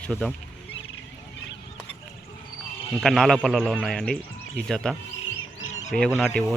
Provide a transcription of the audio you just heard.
చూద్దాం. ఇంకా నాలుగు పళ్ళలో ఉన్నాయండి ఈ జత. వేగునాటి.